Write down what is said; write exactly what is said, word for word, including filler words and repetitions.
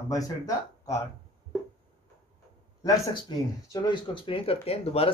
Bisect the chord. Let's explain. चलो इसको explain करते हैं दोबारा।